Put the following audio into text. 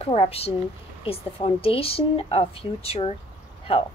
Corruption is the foundation of future health.